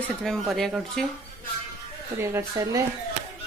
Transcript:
ସେଥିପାଇଁ ମୁଁ ପରିବା କାଟୁଛି। ପରିବା କାଟି ସାରିଲେ।